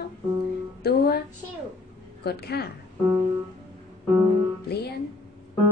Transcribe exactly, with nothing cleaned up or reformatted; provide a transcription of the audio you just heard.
ตัว ชิว กดค่ะ เปลี่ยน